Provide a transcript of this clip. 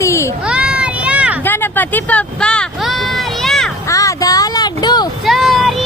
Ganapati Bappa, Aadha laddu.